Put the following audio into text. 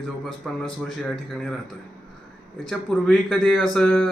जवळपास 50 वर्ष या ठिकाणी राहतो आहे. याच्यापूर्वी कधी असं.